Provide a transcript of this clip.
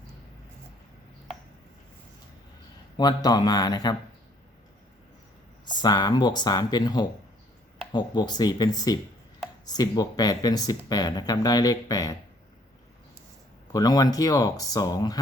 งวดต่อมานะครับ3บวก3เป็น6 6บวก4เป็น10 10บวก8เป็น18นะครับได้เลข8ผลรางวัลที่ออก2